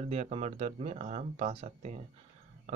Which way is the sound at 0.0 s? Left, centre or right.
Right.